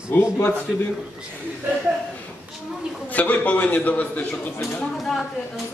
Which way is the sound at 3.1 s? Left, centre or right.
Left.